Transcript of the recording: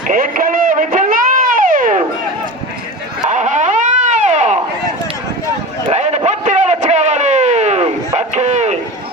కేకలు విజిల్లు. ఆహా, లైన్ పూర్తిగా వచ్చి కావాలి. ఓకే.